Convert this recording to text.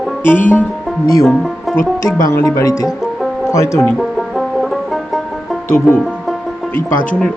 এই নিয়ম প্রত্যেক বাঙালি বাড়িতে হয়তো নেই, তবুও এই পাঁচনের।